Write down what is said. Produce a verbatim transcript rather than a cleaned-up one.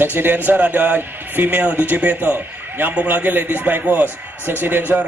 Sexy Dancer ada female D J Battle. Nyambung lagi Ladies Bike Wash. Sexy Dancer.